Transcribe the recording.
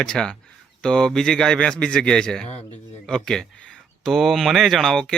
અચ્છા, તો બીજી ગાય ભેંસ બીજી જગ્યાએ છે? હા, બીજી જગ્યાએ. ઓકે, તો મને જણાવો કે.